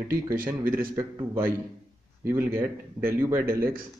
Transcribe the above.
Equation with respect to y, we will get del u by del x.